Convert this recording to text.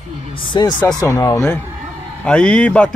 Sensacional, né? Aí bateu.